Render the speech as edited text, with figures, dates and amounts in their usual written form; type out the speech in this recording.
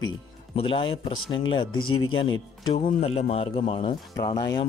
മുതലായ പ്രശ്നങ്ങളെ അതിജീവിക്കാൻ ഏറ്റവും നല്ല മാർഗമാണ് പ്രാണായാമം.